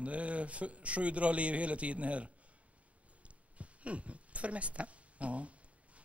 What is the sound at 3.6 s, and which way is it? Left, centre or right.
Speech, right.